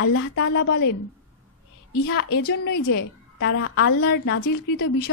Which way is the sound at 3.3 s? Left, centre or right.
Left.